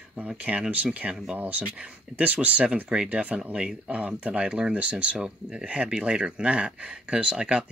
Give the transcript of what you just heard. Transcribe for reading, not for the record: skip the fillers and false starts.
Cannons and cannonballs. And this was seventh grade, definitely, that I had learned this in, so it had to be later than that, because I got